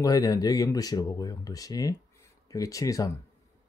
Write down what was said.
해야 되는데 여기 0도씨로 보고요. 0도씨. 여기 723.